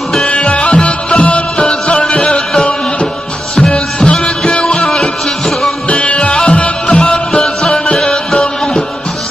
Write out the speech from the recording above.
یار تا ته زړېدم، سرې سترګې ول چې شونډې یار تا ته زړېدم.